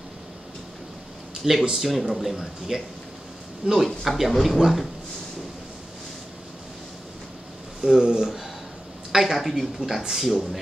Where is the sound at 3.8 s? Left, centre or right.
Centre.